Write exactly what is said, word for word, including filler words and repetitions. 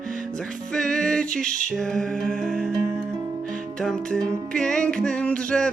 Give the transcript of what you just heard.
Zachwycisz się tamtym pięknym drzewem.